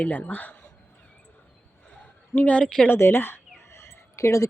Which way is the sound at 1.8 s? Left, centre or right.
Centre.